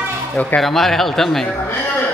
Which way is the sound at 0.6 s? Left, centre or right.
Centre.